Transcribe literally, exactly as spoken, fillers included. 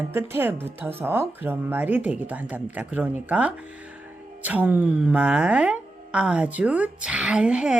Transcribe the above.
끝에 붙어서 그런 말이 되기도 한답니다. 그러니까 정말 아주 잘해.